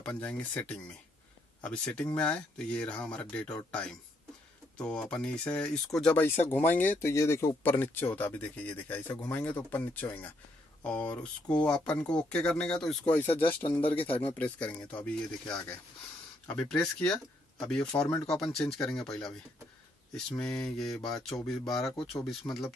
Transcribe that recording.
अपन जाएंगे सेटिंग में। अभी सेटिंग में आए तो ये रहा हमारा डेट और टाइम। तो अपन इसे इसको जब ऐसा घुमाएंगे तो ये देखिए ऊपर नीचे होता है। अभी देखिए ये देखिए ऐसा घुमाएंगे तो ऊपर नीचे होएगा। और उसको अपन को ओके करने का तो इसको ऐसा जस्ट अंदर के साइड में प्रेस करेंगे तो अभी ये देखिए आ गया। अभी प्रेस किया, अभी ये फॉर्मेट को अपन चेंज करेंगे पहले। अभी इसमें ये बात 24 12 को 24 मतलब।